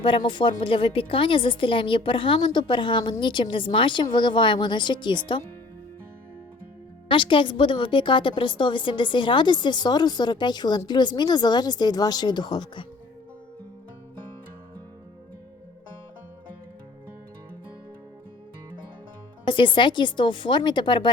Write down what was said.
Беремо форму для випікання, застеляємо її пергаменту, пергамент нічим не змащуємо, виливаємо наше тісто. Наш кекс будемо випікати при 180 градусів 40-45 хвилин, плюс-мінус в залежності від вашої духовки. Ось і все тісто у формі. Тепер